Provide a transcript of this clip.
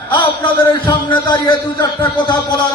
আপনাদের সামনে দাঁড়িয়ে দু চারটা কথা বলার।